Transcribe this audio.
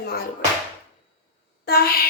மாறுபடும்.